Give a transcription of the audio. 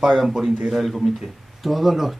Pagan por integrar el comité? Todos los